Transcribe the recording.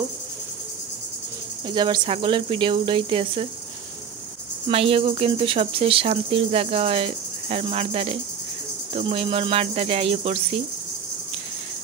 ওই যে আবার ছাগলের পিঠে উড়াইতে আছে। মাইয়াগো কিন্তু সবচেয়ে শান্তির জায়গা হয় আর মারদারে। তো মুই মোর মারদারে আইয়ে পড়ছি।